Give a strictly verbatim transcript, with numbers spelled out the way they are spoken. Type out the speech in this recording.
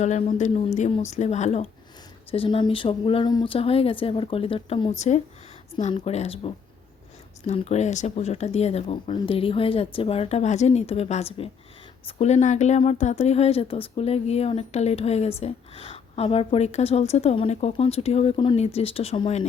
জলের মধ্যে নুন দিয়ে মুছলে ভালো, সেজন্য আমি সবগুলো রুম মোছা হয়ে গেছে, এবার কলিদরটা মুছে স্নান করে আসবো। স্নান করে এসে পুজোটা দিয়ে দেবো, কারণ দেরি হয়ে যাচ্ছে, বারোটা বাজেনি তবে বাজবে। স্কুলে না গেলে আমার তাড়াতাড়ি হয়ে যেত, স্কুলে গিয়ে অনেকটা লেট হয়ে গেছে। আবার পরীক্ষা চলছে তো, মানে কখন ছুটি হবে কোনো নির্দিষ্ট সময় নেই।